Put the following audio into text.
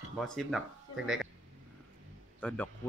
บ่ซิมดอก จั่งใดก็ ต้นดอกคู